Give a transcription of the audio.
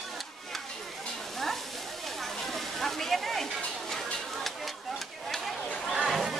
អត់មានទេ។